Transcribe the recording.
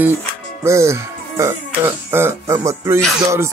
Man, my three daughters.